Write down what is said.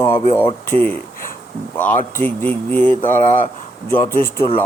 হবে অর্থে। আর্থিক দিক দিয়ে তারা যথেষ্ট।